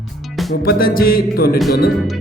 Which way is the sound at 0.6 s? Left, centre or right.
Left.